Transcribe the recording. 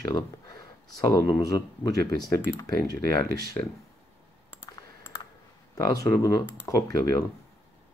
Salonumuzun bu cephesine bir pencere yerleştirelim. Daha sonra bunu kopyalayalım.